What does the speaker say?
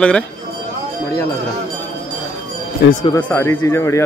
लग रहा है? बढ़िया लग रहा है। इसको तो सारी चीज़ें बढ़िया।